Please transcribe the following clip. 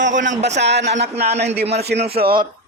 Ako ng basahan, anak, na ano, hindi mo na sinusuot.